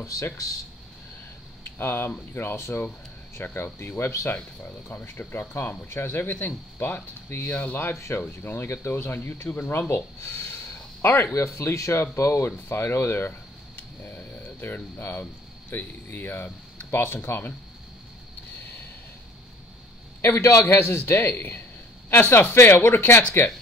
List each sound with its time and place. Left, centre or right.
0.0 s speech: left
1.6 s speech: left
7.9 s speech: left
11.3 s speech: left
13.3 s a sound: left
15.7 s speech: left
20.2 s a man's voice: left